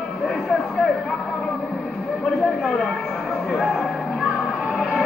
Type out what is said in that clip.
Wat is dit nou dan?